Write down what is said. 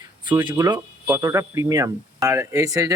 সুইচগুলো কতটা প্রিমিয়াম। আর এই সাইডে।